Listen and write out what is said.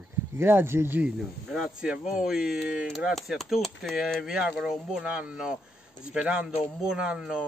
Grazie Gino. Grazie a voi, grazie a tutti e vi auguro un buon anno, sperando un buon anno.